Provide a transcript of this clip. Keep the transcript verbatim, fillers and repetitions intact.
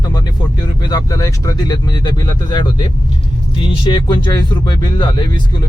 कस्टमरने forty rupees आपल्याला extra दिलेत, म्हणजे त्या बिलातच ॲड होते. तीनशे एकोणचाळीस रुपये बिल झाले वीस किलोमीटर.